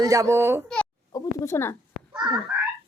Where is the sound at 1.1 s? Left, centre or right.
Centre.